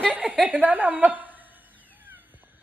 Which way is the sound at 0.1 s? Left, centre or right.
Right.